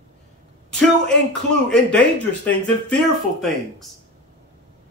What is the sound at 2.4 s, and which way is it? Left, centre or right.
A man's voice, centre.